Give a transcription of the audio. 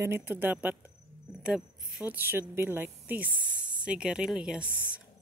Ganito dapat, the fruit should be like this, sigarilyas.